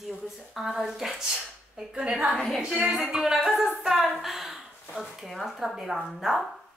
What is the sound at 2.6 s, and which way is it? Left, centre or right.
Speech, centre.